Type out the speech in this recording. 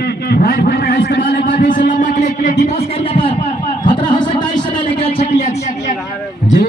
Right foot में इस्तेमाल, एक बार फिर से लंबा क्लिक डिफेंस करने पर खतरा हो सकता है इस समय, लेकिन अच्छा क्लियर।